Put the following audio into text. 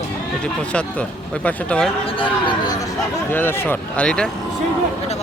এটি 75। ওই পাশেরটা ভাই 2000 শর্ট। আর এটা?